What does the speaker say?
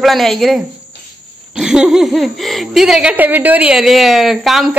कपड़ा नहीं आई गिरे। तीसरे कट्ठे भी डोरी है रे, काम।